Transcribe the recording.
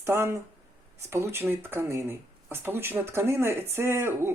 Стан сполученої тканини. А сполучена тканина – це